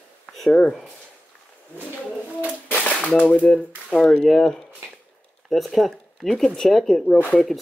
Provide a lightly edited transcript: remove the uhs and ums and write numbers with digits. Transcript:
Sure. No, we didn't. Or yeah. That's kind. You can check it real quick and